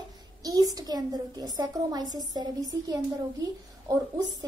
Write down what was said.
East के अंदर होती है, सैक्रोमाइसिस सेरेविसी के अंदर होगी, और उससे।